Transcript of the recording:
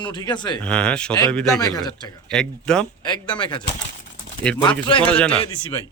ঠিক আছে? হ্যাঁ, সদাই বিদায় খেলবেন। একদম 1000 টাকা। একদম একদম 1000। এরপরে কিছু করা যায় না? দিছি ভাই।